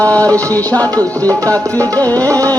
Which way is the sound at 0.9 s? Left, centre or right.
Right.